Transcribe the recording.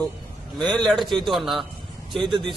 Main leader Chaitu అన్న, చైతు.